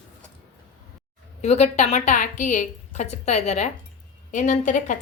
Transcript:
ಇವಾಗ ಟಮಾಟ ಹಾಕಿ ಕಚಕ್ತಾ ಇದ್ದಾರೆ. ಏನಂತಾರೆ?